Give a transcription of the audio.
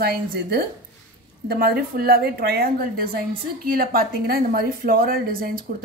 Designs இது. இந்த மாதிரி ஃபுல்லாகவே ட்ரையாங்கிள் டிசைன்ஸு. கீழே பார்த்தீங்கன்னா இந்த மாதிரி ஃப்ளாரல் டிசைன்ஸ் கொடுத்து.